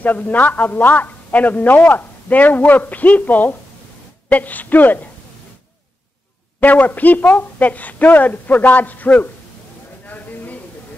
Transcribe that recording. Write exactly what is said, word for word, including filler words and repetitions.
Of, not, of Lot and of Noah, there were people that stood. There were people that stood for God's truth.